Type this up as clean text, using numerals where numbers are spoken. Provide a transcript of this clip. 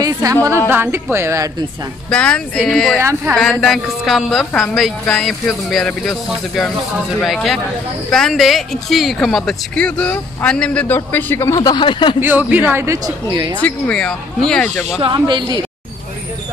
Sen bana dandik boya verdin sen. Ben Senin boyan pembe. Benden kıskandı. Pembe ben yapıyordum bir ara, biliyorsunuzdur, görmüşsünüzdür belki. Ben de 2 yıkamada çıkıyordu. Annem de 4-5 yıkamada hala Bir o bir ayda çıkmıyor ya. Çıkmıyor. Niye acaba? Şu an belli değil.